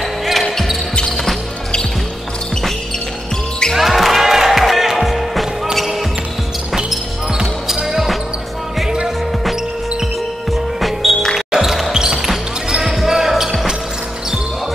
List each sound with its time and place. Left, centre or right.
0.2 s basketball bounce: centre
1.1 s basketball bounce: centre
3.7 s music: centre
5.8 s basketball bounce: centre
7.6 s basketball bounce: centre
10.8 s music: centre
11.5 s basketball bounce: centre